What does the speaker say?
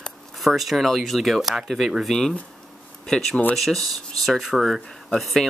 First turn, I'll usually go activate Ravine, pitch Malicious, search for a